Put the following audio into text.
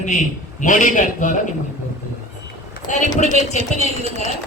మోడీ గారి ద్వారా మిమ్మల్ని కోరుతున్నాను. సార్, ఇప్పుడు మీరు చెప్పిన విధంగా.